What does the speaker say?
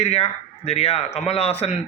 இருக்கேன், சரியா? கமல்ஹாசன்.